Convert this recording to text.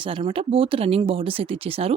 అనమాట. Both running borders అయితే ఇచ్చేసారు.